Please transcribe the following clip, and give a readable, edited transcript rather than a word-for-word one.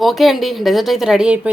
Okay అండి, dessert అయితే ready అయిపోయింది.